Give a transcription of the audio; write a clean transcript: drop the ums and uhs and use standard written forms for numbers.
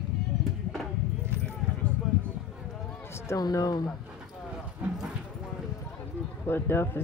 Just don't know what Duff is.